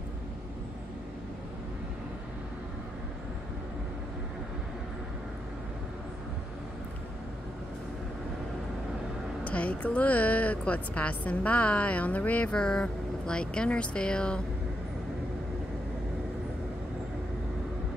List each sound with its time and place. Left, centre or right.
9.4 s a woman's voice: left